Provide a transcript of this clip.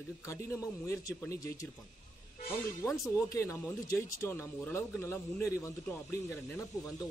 கடினமாக முயற்சி பண்ணி ஜெயிச்சிருப்பாங்க. அவங்களுக்கு ஒன்ஸ் ஓகே நம்ம வந்து ஜெயிச்சிட்டோம், நம்ம ஓரளவுக்கு நல்லா முன்னேறி வந்துட்டோம் அப்படிங்கிற நினப்பு வந்த.